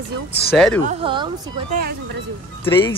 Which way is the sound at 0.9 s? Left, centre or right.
Centre.